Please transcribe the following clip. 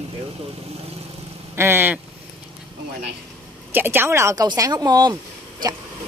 À. Ở ngoài này. Cháu là ở cầu Sáng Hóc Môn.